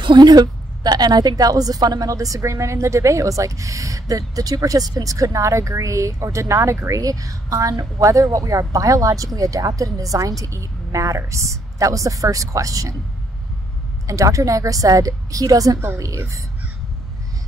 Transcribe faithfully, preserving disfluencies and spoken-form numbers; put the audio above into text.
Point of that, and I think that was the fundamental disagreement in the debate. It was like the, the two participants could not agree or did not agree on whether what we are biologically adapted and designed to eat matters. That was the first question. And Doctor Nagra said he doesn't believe.